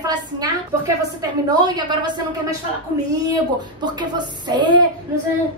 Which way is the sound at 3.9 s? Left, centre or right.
Centre.